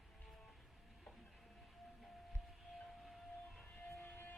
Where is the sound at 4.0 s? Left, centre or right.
Left.